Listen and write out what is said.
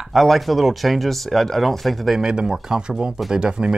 I like the little changes. I don't think that they made them more comfortable, but they definitely made